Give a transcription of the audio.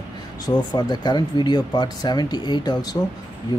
So for the current video part 78 also, you